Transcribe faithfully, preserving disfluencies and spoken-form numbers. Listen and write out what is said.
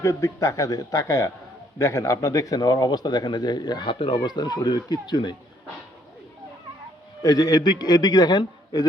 দিক তাকা তাকায়া দেখেন, আপনার দেখছেন ওর অবস্থা দেখেন, এই যে হাতের অবস্থা, শরীরে কিচ্ছু নেই। এই যে এদিক এদিক দেখেন, এই যে।